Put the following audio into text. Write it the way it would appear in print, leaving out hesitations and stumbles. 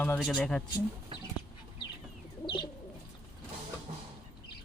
আপনাদেরকে দেখাচ্ছি।